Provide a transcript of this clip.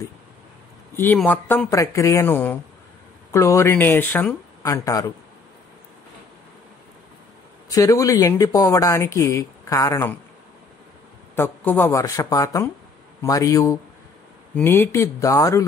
ఈ మొత్తం ప్రక్రియను క్లోరినేషన్ అంటారు. చెరువులు ఎండిపోవడానికి కారణం తక్కువ వర్షపాతం మరియు నీటి దారులు.